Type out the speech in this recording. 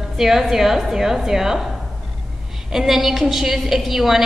0000. And then you can choose if you want